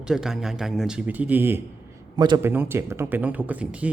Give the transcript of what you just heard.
เจอการงานการเงินชีวิตที่ดี ไม่จำเป็นต้องเจ็บไม่ต้องเป็นต้องทุกข์กับสิ่งที่